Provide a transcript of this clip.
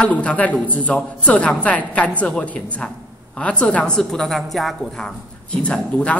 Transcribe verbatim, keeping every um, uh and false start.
乳糖在乳汁中，蔗糖在甘蔗或甜菜。啊，蔗糖是葡萄糖加果糖形成，乳糖。